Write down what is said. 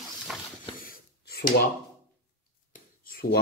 Soit.